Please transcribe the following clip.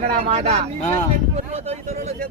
మాట.